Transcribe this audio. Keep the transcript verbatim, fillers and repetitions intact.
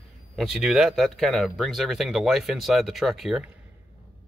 Once you do that, that kind of brings everything to life inside the truck here.